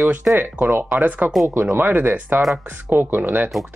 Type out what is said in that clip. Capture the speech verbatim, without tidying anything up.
用して、このアラスカ航空のマイルでスターラックス航空のね、特